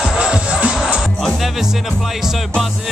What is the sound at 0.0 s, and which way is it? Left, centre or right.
Music, centre.